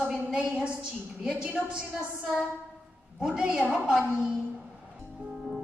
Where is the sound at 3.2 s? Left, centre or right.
Centre.